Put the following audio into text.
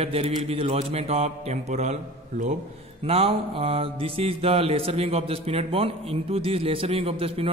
There will be the lodgement of temporal lobe. Now this is the lesser wing of the sphenoid bone. Into this lesser wing of the sphenoid